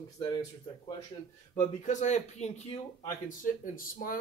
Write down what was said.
Because that answers that question. But because I have P and Q, I can sit and smile.